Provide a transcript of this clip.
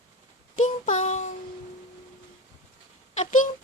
ปิ้งปอง อะปิ้ง